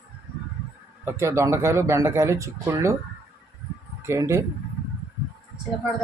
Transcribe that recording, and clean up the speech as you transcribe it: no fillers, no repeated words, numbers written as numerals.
Okay, దొండకాయలు, బెండకాయలు, చిక్కుళ్ళు, ఇంకేంటి?